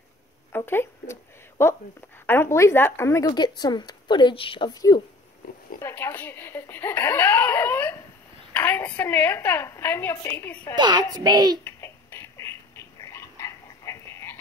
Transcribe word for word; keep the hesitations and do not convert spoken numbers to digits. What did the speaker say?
Okay. Well, I don't believe that. I'm gonna go get some footage of you. Hello? I'm Samantha. I'm your babysitter. That's me.